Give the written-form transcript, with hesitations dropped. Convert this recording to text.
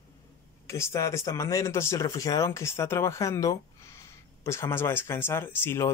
Que está de esta manera. Entonces el refrigerador, aunque está trabajando, pues jamás va a descansar. Si lo